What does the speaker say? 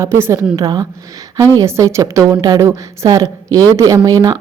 ఆఫీసర్ని రా అని ఎస్ఐ చెప్తూ ఉంటాడు. సార్ ఏది ఏమైనా